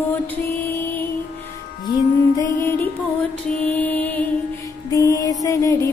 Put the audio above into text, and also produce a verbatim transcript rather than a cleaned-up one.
போற்றி, இந்த எடி போற்றி, தேசனடி.